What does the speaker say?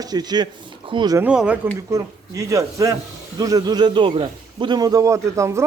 Чи хуже. Ну, але комбікорм їдять. Це дуже-дуже добре. Будемо давати там.